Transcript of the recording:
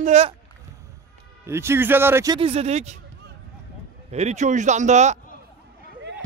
İki güzel hareket izledik. Her iki oyuncudan da.